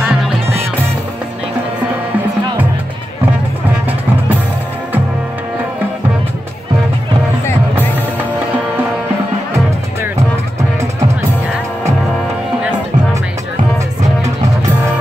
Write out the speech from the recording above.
Finally found it. His name is called Finally Found. Third. That's the drum major. He's a senior this year.